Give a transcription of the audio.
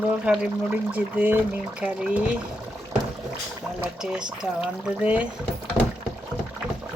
கறி முடிஞ்சுது. மீன் கறி நல்லா டேஸ்ட்டாக வந்தது.